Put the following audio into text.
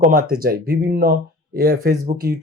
কমাতে যাই, বিভিন্ন ফেসবুক,